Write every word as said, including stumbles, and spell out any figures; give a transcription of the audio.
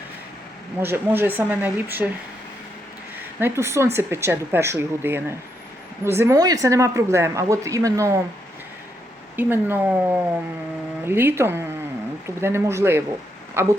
Може, може саме найліпше. Навіть тут сонце пече до першої години. Ну, зимою це нема проблем, а от іменно, іменно м, літом то буде неможливо. Або.